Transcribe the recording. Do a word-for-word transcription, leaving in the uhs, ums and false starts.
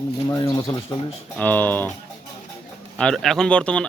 মনে হয় উনচল্লিশ চল্লিশ। ও, আর এখন বর্তমান।